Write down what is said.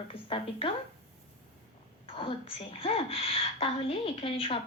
প্রতিস্থাপিত হচ্ছে। হ্যাঁ, তাহলে এখানে সব।